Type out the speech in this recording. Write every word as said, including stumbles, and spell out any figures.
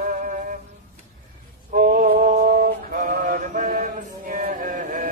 Pokarmem z nieba.